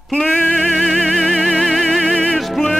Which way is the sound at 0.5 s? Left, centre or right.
Centre.